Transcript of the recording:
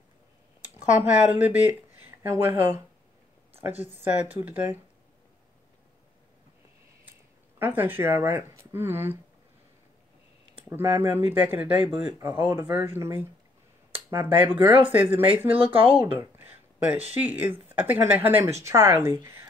Comb her out a little bit and wear her. I just decided to today. I think she all right. Remind me of me back in the day, but an older version of me. My baby girl says it makes me look older. But she is, I think her name is Charlie.